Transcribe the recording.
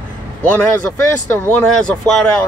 One has a fist and one has a flat out